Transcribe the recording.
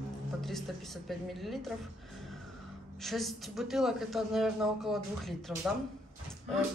По 355 миллилитров. 6 бутылок, это, наверное, около 2 литров, да?